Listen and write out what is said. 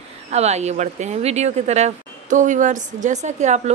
अब आइए बढ़ते हैं वीडियो की तरफ। तो व्यूअर्स, जैसा कि आप लोग